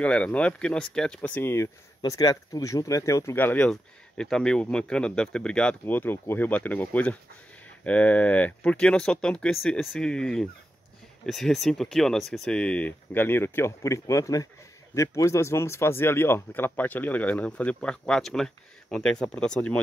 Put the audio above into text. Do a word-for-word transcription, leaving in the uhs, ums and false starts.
Galera, não é porque nós quer, tipo assim, nós criar tudo junto, né? Tem outro galo ali, ó. Ele tá meio mancando, deve ter brigado com o outro, correu, batendo alguma coisa. É, porque nós só estamos com esse, esse, esse recinto aqui, ó, nós, esse galinheiro aqui, ó, por enquanto, né? Depois nós vamos fazer ali, ó, aquela parte ali, ó, galera, nós vamos fazer pro aquático, né? Vamos ter essa plantação de